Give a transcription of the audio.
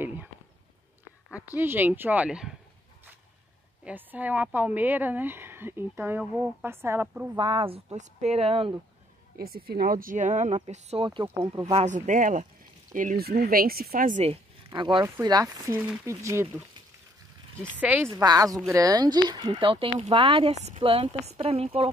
Aqui, gente, olha, essa é uma palmeira, né? Então eu vou passar ela pro vaso. Tô esperando esse final de ano, a pessoa que eu compro o vaso dela, eles não vêm se fazer. Agora eu fui lá, fiz um pedido de 6 vasos grandes, então eu tenho várias plantas para mim colocar.